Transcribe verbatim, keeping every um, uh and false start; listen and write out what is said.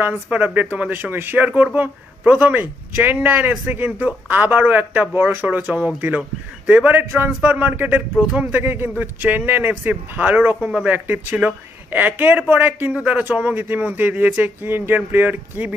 Transfer update তোমাদের সঙ্গে share করব। প্রথমেই চেন্নাইন এফসি কিন্তু আবারও একটা বড় সড়ো চমক দিল। তো এবারে ট্রান্সফার মার্কেটের প্রথম থেকেই কিন্তু চেন্নাইন এফসি ভালো রকমভাবে অ্যাক্টিভ ছিল, একের পর এক কিন্তু তারা চমক ইতিমধ্যেই দিয়েছে। কি ইন্ডিয়ান প্লেয়ার, কি।